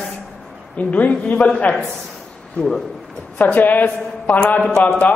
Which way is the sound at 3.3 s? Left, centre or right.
Left.